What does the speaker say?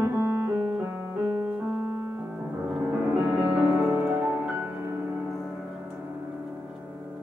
(no speech)